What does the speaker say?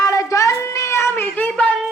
জন্যে আমি জীবন।